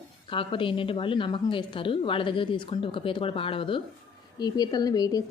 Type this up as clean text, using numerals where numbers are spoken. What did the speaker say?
కాకపోతే ఏంటంటే వాళ్ళు నమ్మకంగా ఇస్తారు. వాళ్ళ దగ్గర తీసుకుంటే ఒక పీత కూడా పాడవదు. ఈ పీతల్ని వెయిట్.